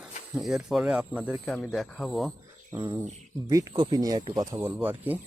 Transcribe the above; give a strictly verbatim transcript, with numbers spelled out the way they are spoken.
এরপরে আপনাদেরকে আমি দেখাবো বিট কপি নিয়ে একটু কথা বলবো আর কি।